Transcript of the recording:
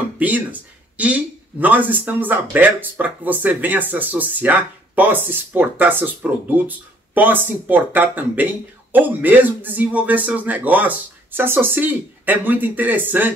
Campinas e nós estamos abertos para que você venha se associar, possa exportar seus produtos, possa importar também ou mesmo desenvolver seus negócios. Se associe, é muito interessante.